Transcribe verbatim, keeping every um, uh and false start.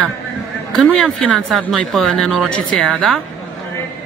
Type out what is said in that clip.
Că nu i-am finanțat noi pe nenorociții aia, da?